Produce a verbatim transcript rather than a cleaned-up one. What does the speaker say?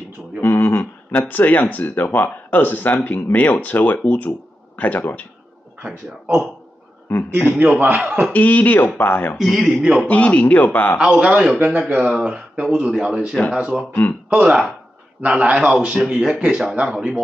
左右。嗯嗯嗯，那这样子的话，二十三坪没有车位，屋主开价多少钱？我看一下哦，嗯，一零六八，一六八哟，一零六八，一零六八。啊，我刚刚有跟那个跟屋主聊了一下，他说，嗯，好啦，若来吼有诚意，彼价钱会当予你。